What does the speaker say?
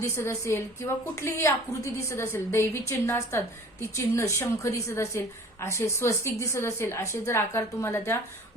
दिसत असेल किंवा कुठलीही आकृती दिसत असेल, दैवी चिन्ह असतात ती चिन्ह, शंख दिसत असेल, असे स्वस्तिक दिसत असेल, असे जर आकार तुम्हाला त्या.